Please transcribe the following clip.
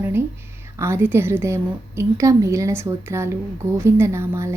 ఆదిత్య హృదయము, ఇంకా మిగిలిన స్తోత్రాలు, గోవింద నామాలు.